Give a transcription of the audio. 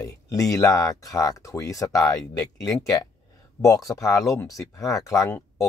ลีลาขากถุยสไตล์เด็กเลี้ยงแกะ บอกสภาล่ม 15 ครั้ง